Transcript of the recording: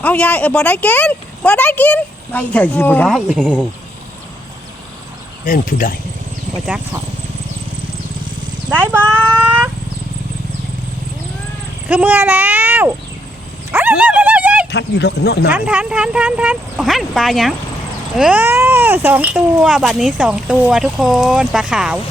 เอายาย เออ บ่ได้กิน บ่ได้กิน ไม่ใช่สิบ่ได้ แม่นผู้ใด บ่จักเขา ได้บ่ คือเมือแล้ว เอาเร็วๆ เร็วๆ ยาย ทันอยู่ดอกน้อย ทัน ทัน ทัน ทัน ทัน เอาหั่นปลาหยัง เออ สองตัว บัดนี้สองตัวทุกคน ปลาขาว